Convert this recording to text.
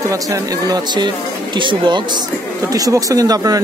পাচ্ছেন এগুলো হচ্ছে টিস্যু বক্স। তো টিস্যু বক্সও কিন্তু আপনারা।